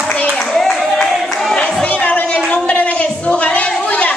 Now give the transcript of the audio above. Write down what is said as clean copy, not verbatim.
Sea. Recíbalo en el nombre de Jesús. Aleluya.